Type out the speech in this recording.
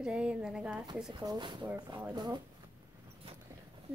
Today, and then I got a physical for volleyball.